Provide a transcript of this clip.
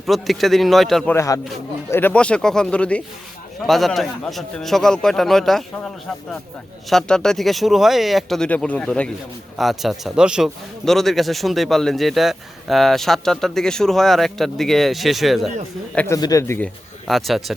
প্রত্যেকটা দিনই 9টার পরে হাট। এটা বসে কখন দরদি বাজারটা? সকাল কয়টা? 9টা, 7টা 8টা থেকে শুরু হয়, এই 1টা 2টা পর্যন্ত নাকি? আচ্ছা আচ্ছা। দর্শক দরদির কাছে শুনতেই পারলেন যে এটা 7টা 8টার দিকে শুরু হয় আর 1টার দিকে শেষ হয়ে যায়, 1টা 2টার দিকে। আচ্ছা আচ্ছা।